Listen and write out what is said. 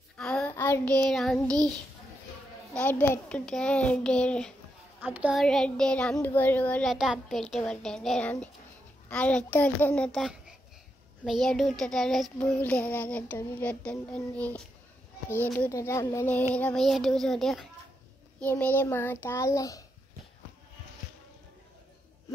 और जय राम जी बैठते हैं। अब तो जय राम जी बोल बोला था, आप फिर से बोलते हैं जय राम जी। लगता होता ना था भैया दूध तथा रस भूल नहीं भैया दूध था, मैंने मेरा भैया दूध हो गया। ये मेरे महाकाल है।